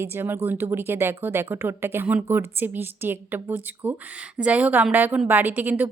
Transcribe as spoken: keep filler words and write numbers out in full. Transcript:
এই যে আমার ঘুন্টু বুড়িকে দেখো, দেখো ঠোঁটটা কেমন করছে, মিষ্টি একটা পুচকু। যাই হোক, আমরা এখন বাড়িতে কিন্তু।